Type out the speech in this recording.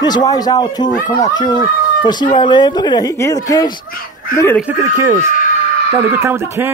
This Wise Out to come at you to see where I live. Look at that. Here the kids. Look at the kids. Having a good time with the.